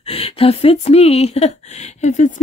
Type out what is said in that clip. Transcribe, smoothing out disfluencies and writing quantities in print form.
That fits me. It fits